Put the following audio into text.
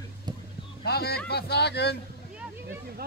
Tarek, was sagen?